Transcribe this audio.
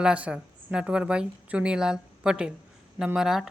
Malasar, Natwarbhai Chunilal Patel. Number 8.